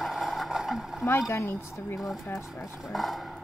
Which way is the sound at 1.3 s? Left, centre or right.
Left.